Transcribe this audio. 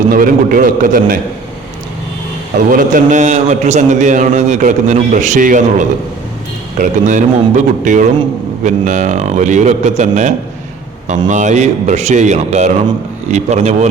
മുതിർന്നവരും കുട്ടികളൊക്കെ തന്നെ. അതുപോലെ തന്നെ മറ്റൊരു സംഗതിയാണ് കിടക്കുന്നതിന് ബ്രഷ് ചെയ്യുക എന്നുള്ളത്. കിടക്കുന്നതിന് മുമ്പ് കുട്ടികളും പിന്നെ വലിയവരൊക്കെ തന്നെ നന്നായി ബ്രഷ് ചെയ്യണം. കാരണം ഈ പറഞ്ഞ പോലെ.